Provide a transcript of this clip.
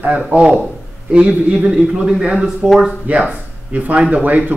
At all, even including the endospores? Yes. You find a way to